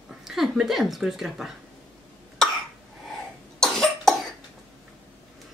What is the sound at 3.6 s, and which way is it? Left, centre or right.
Cough, centre.